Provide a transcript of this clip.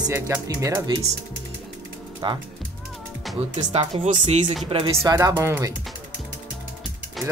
Aqui a primeira vez, tá? Vou testar com vocês aqui pra ver se vai dar bom, velho.